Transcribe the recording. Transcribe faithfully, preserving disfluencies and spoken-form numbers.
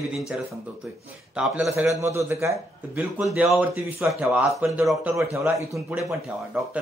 दिनचर्या संपवतोय. तर आपल्याला सगळ्यात महत्वाचं काय, तर बिलकुल देवावरती विश्वास ठेवा. आजपर्यंत डॉक्टरवर ठेवला, इथून पुढे पण ठेवा. डॉक्टर.